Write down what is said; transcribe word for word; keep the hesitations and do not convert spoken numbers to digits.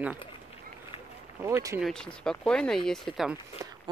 Очень-очень спокойно, если там.